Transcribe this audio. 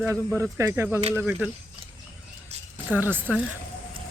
अजून बरंच काय काय बघायला भेटेल. तर रस्ता आहे.